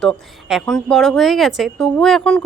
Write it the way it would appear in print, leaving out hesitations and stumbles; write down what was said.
এখন বড় হয়ে গেছে, তবুও এখন।